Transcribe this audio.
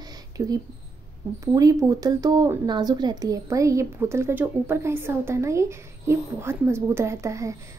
क्योंकि पूरी बोतल तो नाजुक रहती है, पर ये बोतल का जो ऊपर का हिस्सा होता है ना, ये बहुत मजबूत रहता है।